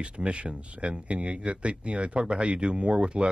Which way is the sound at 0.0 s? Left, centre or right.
Right.